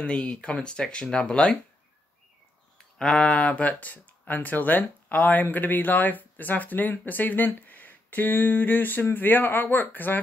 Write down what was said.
In the comments section down below. But until then, I'm going to be live this afternoon, this evening, to do some VR artwork, because I